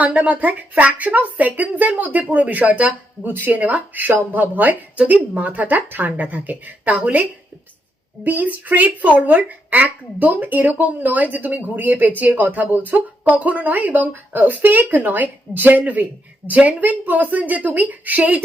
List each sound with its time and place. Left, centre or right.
0.0 s speech: right